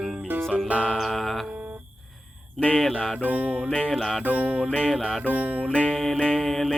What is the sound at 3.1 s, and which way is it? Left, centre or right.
Music, right.